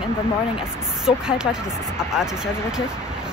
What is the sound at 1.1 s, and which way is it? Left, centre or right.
Speech, centre.